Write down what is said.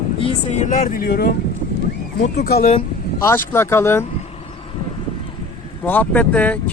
İyi seyirler diliyorum. Mutlu kalın, aşkla kalın. Muhabbetle.